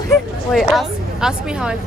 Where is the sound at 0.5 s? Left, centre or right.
Centre.